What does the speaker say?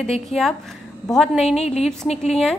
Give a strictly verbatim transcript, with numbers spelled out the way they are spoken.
देखिए आप, बहुत नई नई लीव्स निकली हैं।